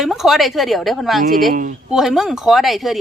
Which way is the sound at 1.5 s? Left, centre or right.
Right.